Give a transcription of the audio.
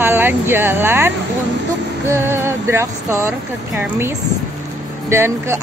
Jalan-jalan untuk ke drugstore, ke chemist, dan ke